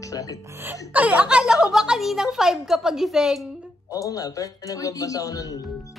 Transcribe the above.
Ay, akala ko ba kaninang 5 ka pagising? Oo nga, pero nagbabasa ako ng news.